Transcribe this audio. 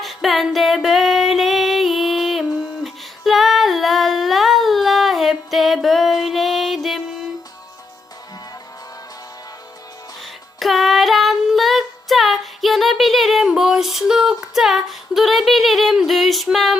Ben de böyleyim. La la la la, hep de böyleydim. Karanlıkta yanabilirim, boşlukta durabilirim, düşmem.